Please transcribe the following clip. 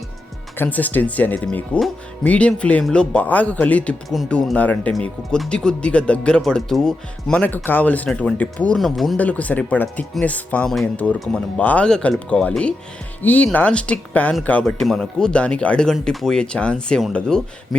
Consistency అనేది మీకు medium ఫ్లేమ్లో బాగా కలిగి తిప్పుకుంటూ ఉన్నారంటే మీకు కొద్ది కొద్దిగా దగ్గర పడుతూ మనకు కావలసినటువంటి పూర్ణ ఉండలకు సరిపడా థిక్నెస్ ఫామ్ అయ్యేంత వరకు మనం బాగా కలుపుకోవాలి. ఈ non stick pan కాబట్టి మనకు దానికి అడుగంటిపోయే ఛాన్సే ఉండదు.